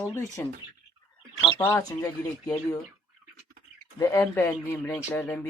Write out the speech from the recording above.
Olduğu için kapağı açınca direkt geliyor. Ve en beğendiğim renklerden.